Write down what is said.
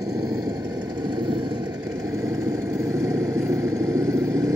(no speech)